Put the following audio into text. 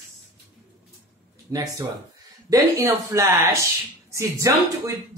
Next one. Then in a flash, she jumped with